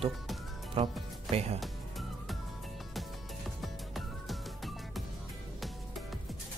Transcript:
Untuk probe pH.